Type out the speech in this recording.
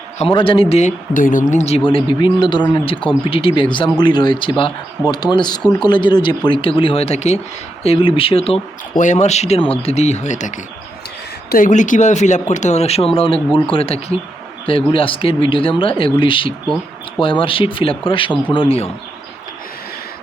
আমরা জানি যে দৈনন্দিন জীবনে বিভিন্ন ধরনের যে কম্পিটিটিভ এক্সামগুলি রয়েছে বা বর্তমানে স্কুল কলেজেরও যে পরীক্ষাগুলি হয়ে থাকে, এগুলি বিশেষত ওএমআর শিটের মধ্যে দিয়েই হয়ে থাকে। তো এগুলি কীভাবে ফিল আপ করতে হয়, অনেক সময় আমরা অনেক ভুল করে থাকি। তো এগুলি আজকের ভিডিওতে আমরা এগুলি শিখব, OMR sheet fill up করার সম্পূর্ণ নিয়ম।